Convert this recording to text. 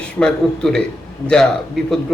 Mile উত্তরে, যা বিপদগ্রস্ত।